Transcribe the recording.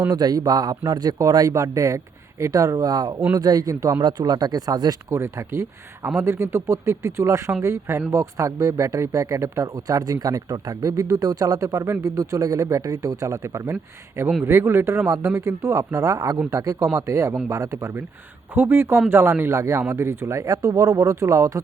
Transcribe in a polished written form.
অনুযায়ী বা আপনার যে কড়াই বা ডেক এটার অনুযায়ী কিন্তু আমরা চুলাটাকে সাজেস্ট করে থাকি। আমাদের কিন্তু প্রত্যেকটি চুলার সঙ্গেই ফ্যান বক্স থাকবে, battery pack adapter ও চার্জিং কানেক্টর থাকবে। বিদ্যুতেও চালাতে পারবেন, বিদ্যুৎ চলে গেলে ব্যাটারিতেও চালাতে পারবেন এবং রেগুলেটরের মাধ্যমে কিন্তু আপনারা আগুনটাকে কমাতে এবং বাড়াতে পারবেন। খুবই কম জ্বালানি লাগে আমাদের এই চুলায়। এত বড় বড় চুলা অথচ।